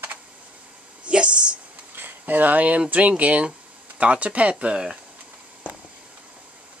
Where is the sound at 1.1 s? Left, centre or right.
Right.